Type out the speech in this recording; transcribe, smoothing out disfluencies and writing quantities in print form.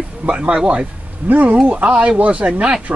My wife knew I was a natural.